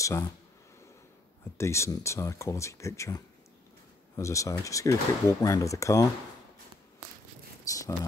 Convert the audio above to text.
A decent quality picture. As I say, I'll just give you a quick walk round of the car. It's